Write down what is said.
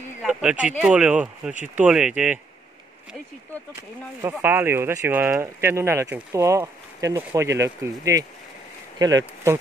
Lawv tsis tuaj li, lawv tsis tuaj li ces fab fab li tab sis mas caij ntuj nag lawv tseem tuaj, caij ntuj qhua ces lawv kwv dej thiab lawv taug.